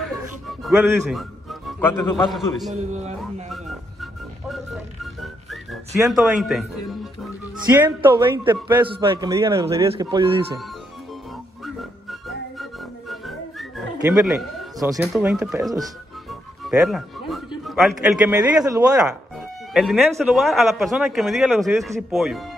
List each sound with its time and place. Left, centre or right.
0.0 s music: centre
2.7 s a man's voice: right
3.5 s music: centre
7.7 s a man's voice: centre
11.6 s music: centre
15.0 s speech: centre
16.3 s music: centre
17.6 s speech: centre